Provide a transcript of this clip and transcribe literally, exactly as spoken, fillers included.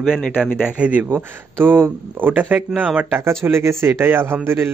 এটা আমি দেখাই দিব। তো ওটা ফ্যাক্ট না, আমার টাকা চলে গেছে, এটাই আলহামদুলিল্লাহ।